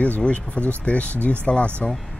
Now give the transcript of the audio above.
Hoje para fazer os testes de instalação.